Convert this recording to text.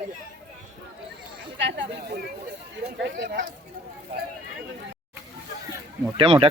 मोठ्या मोठ्या.